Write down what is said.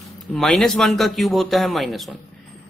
-1 का क्यूब होता है -1।